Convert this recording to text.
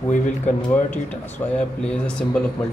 We will convert it. So I place a symbol of